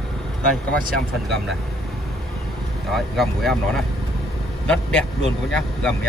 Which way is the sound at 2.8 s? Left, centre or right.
Centre.